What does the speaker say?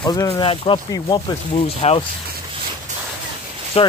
Other than that grumpy Wumpus Woo's house. Sorry.